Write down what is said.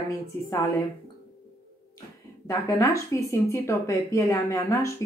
Minții sale. Dacă n-aș fi simțit-o pe pielea mea, n-aș fi